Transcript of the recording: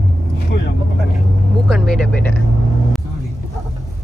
Oh, yang bukan ya? Bukan, beda-beda.